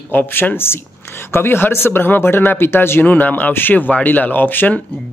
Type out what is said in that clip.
Option C. કવિ હર્ષ બ્રહ્મભટ્ટના પિતાજીનું નામ આવશે વાડીલાલ, ઓપ્શન.